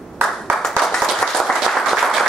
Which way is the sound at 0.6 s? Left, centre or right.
Centre.